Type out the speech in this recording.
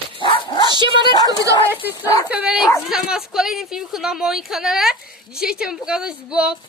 Siemaneczko widzowie, z tej strony Femelek, witam was w kolejnym filmiku na moim kanale. Dzisiaj chciałem pokazać, bo